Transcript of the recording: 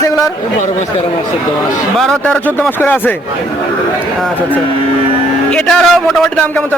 এগুলোর? 12 মাস, 13 মাস, 14 মাস। 12, 13, 14 মাস করে আছে। আচ্ছা আচ্ছা, এটারও মোটামুটি দাম কেমন?